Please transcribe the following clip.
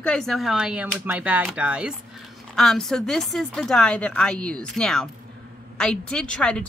You guys know how I am with my bag dies. So this is the die that I use. Now, I did try to